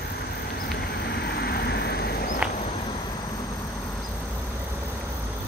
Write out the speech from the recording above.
(no speech)